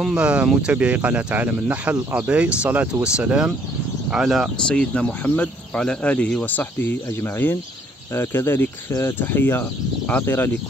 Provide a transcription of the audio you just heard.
متابعي قناة عالم النحل أبي، الصلاة والسلام على سيدنا محمد وعلى آله وصحبه أجمعين. كذلك تحية عطرة لكل.